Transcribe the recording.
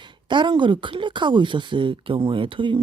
다른 거를 클릭하고 있었을 경우에.